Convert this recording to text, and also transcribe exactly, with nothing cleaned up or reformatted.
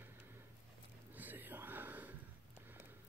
See.